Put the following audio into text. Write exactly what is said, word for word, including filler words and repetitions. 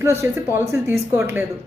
Disclose చేసి పాలసీలు తీసుకోవట్లేదు.